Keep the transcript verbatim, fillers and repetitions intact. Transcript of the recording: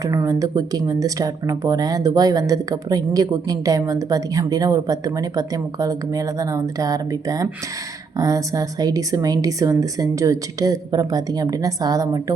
Afternoon வந்து cooking வந்து start பண்ண போகிறேன். துபாய் வந்ததுக்கப்புறம் இங்கே குக்கிங் டைம் வந்து பார்த்திங்க அப்படின்னா ஒரு பத்து மணி பத்தே முக்காலுக்கு மேலே தான் நான் வந்துட்டு ஆரம்பிப்பேன். Side dish main dish வந்து செஞ்சு வச்சுட்டு அதுக்கப்புறம் பார்த்திங்க அப்படின்னா சாதம் மட்டும்.